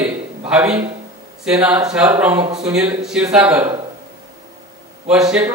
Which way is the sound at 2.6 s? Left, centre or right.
Centre.